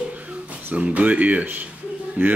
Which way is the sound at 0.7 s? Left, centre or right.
Right.